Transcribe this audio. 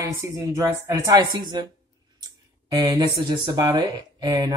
Season dress, an entire season. And this is just about it. And